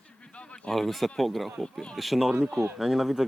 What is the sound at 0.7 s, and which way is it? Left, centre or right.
Speech, centre.